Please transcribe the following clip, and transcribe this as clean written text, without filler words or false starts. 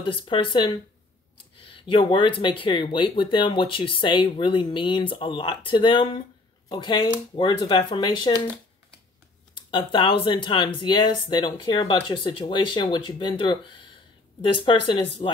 This person, your words may carry weight with them. What you say really means a lot to them. Okay? Words of affirmation. 1,000 times yes. They don't care about your situation, what you've been through. This person is